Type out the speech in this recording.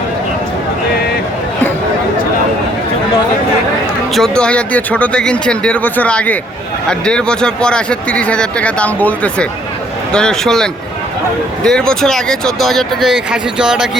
14,000 দিয়ে ছোটোতে কিনছেন 1.5 বছর আগে, আর 1.5 বছর পর আসে 30,000 টাকা দাম বলতেছে। দর্শক শুনলেন, 1.5 বছর আগে 14,000 টাকা এই খাসির জোড়াটা।